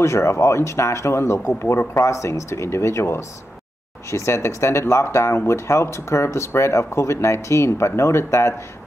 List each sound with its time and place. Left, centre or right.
0.0 s speech: left